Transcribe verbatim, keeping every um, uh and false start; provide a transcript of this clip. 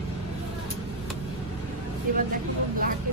এবার দেখো ব্ল্যাক।